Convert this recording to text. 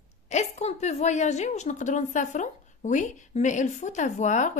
Est-ce qu'on peut voyager؟ واش نقدروا نسافروا؟ Oui, mais il faut avoir.